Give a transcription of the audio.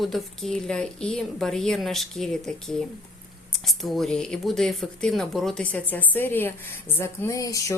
Довкілля і бар'єр на шкірі такий створює. І буде ефективно боротися ця серія з акне, що.